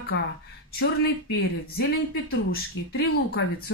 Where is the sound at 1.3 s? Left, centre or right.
Left.